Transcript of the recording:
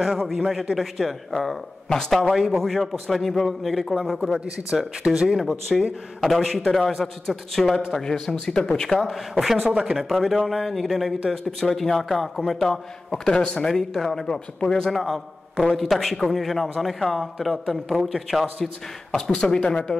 Víme, že ty deště nastávají, bohužel poslední byl někdy kolem roku 2004 nebo 3 a další teda až za 33 let, takže si musíte počkat. Ovšem jsou taky nepravidelné, nikdy nevíte, jestli přiletí nějaká kometa, o které se neví, která nebyla předpovězena a proletí tak šikovně, že nám zanechá teda ten proud těch částic a způsobí ten meteor.